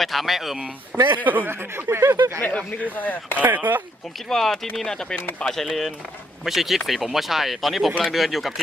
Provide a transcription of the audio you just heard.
ไปถามแม่เอิม แม่ แม่เอิมนี่คือใครอ่ะ ผมคิดว่าที่นี่น่าจะเป็นป่าชายเลน ไม่ใช่คิดสิผมว่าใช่ ตอนนี้ผมกำลังเดินอยู่กับ